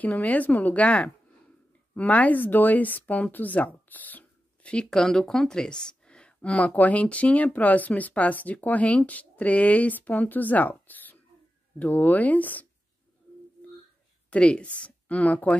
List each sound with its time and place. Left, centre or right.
0.0 s a woman's voice: left
4.8 s a woman's voice: centre; by 12.6 s left
14.3 s speech: centre